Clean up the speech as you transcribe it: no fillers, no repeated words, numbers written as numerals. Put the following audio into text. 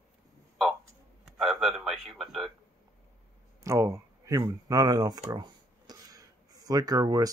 Oh, I have that in my human deck. Oh, human, not an Elfgro. Flicker Wisp.